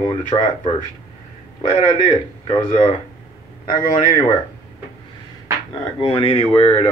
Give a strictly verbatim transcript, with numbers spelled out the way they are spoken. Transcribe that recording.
Wanted to try it first. Glad I did, 'cause uh, not going anywhere. Not going anywhere at all.